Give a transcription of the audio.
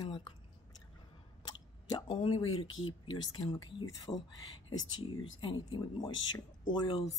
Look, the only way to keep your skin looking youthful is to use anything with moisture, oils.